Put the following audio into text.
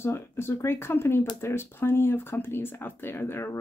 It's a great company, but there's plenty of companies out there that are